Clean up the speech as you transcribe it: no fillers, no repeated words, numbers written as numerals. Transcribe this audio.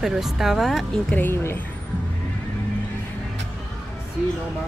Pero estaba increíble. Sí, no.